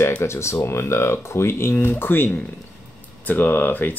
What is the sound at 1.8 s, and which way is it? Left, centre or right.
Speech, left.